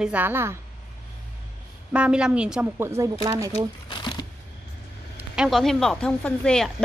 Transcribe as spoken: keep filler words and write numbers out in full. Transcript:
Với giá là ba mươi lăm nghìn cho một cuộn dây buộc lan này thôi. Em có thêm vỏ thông phân dê ạ.